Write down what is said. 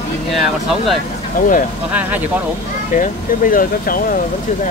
Nhà còn 6 người. 6 người à? Có hai trẻ con ốm. Thế bây giờ các cháu là vẫn chưa ra.